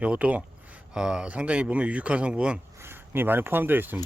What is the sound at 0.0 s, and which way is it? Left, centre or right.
Speech, right.